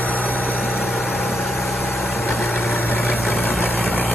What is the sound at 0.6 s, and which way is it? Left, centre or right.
Vehicle, centre.